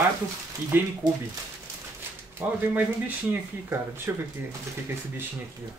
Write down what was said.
E GameCube. Ó, veio mais um bichinho aqui, cara. Deixa eu ver do que é esse bichinho aqui, ó.